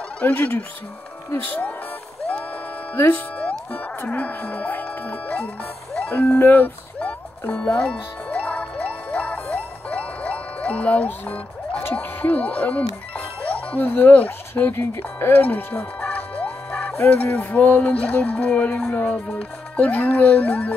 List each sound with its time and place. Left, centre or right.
0.2 s speech: left
2.9 s speech: left
3.3 s music: centre
4.0 s speech: left
5.9 s music: left
11.8 s speech: left
15.4 s music: left
17.1 s speech: left